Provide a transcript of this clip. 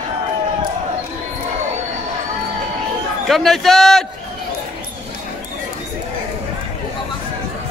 Come, Nathan!